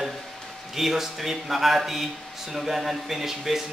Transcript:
Guijo Street, Makati, Sunugan Unfinished Business.